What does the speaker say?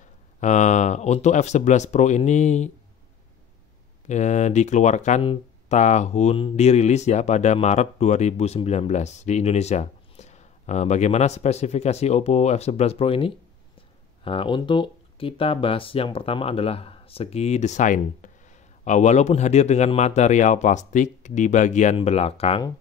Untuk F11 Pro ini dikeluarkan tahun dirilis ya pada Maret 2019 di Indonesia. Bagaimana spesifikasi Oppo F11 Pro ini? Untuk kita bahas yang pertama adalah segi desain. Walaupun hadir dengan material plastik di bagian belakang,